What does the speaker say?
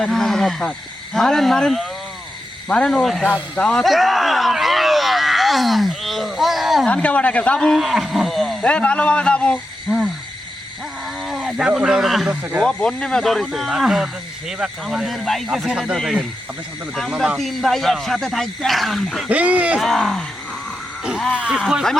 মারেন মারেন মারেন, ও যাওয়াতে ধান কাবাটাকে যাবু, এ ভালোভাবে যাবু। ও বন্নি মে ধরিছে। আমাদের বাইকে ছেড়ে দে। আপনি সাবধানে থাকেন মামা। আমরা তিন ভাই একসাথে থাকতাম।